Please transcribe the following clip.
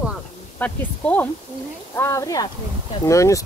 Под песком? А, вряд ли. Но они.